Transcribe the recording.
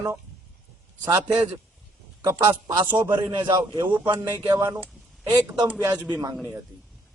સાથે જ કપાસ પાસો ભરીને જાઓ એવું પણ નહીં કહેવાનું. એકદમ વ્યાજબી માંગણી હતી.